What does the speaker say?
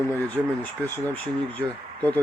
Jedziemy, nie śpieszy nam się nigdzie. To.